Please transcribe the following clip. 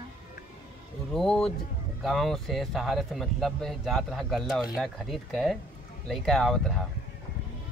रोज गांव से, शहर से मतलब जात रहा, गल्ला उल्ला खरीद के लइका आवत रहा।